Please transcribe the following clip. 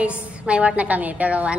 May work na kami pero.